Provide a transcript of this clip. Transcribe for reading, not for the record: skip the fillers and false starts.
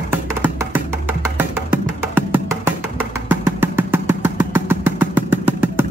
(no speech)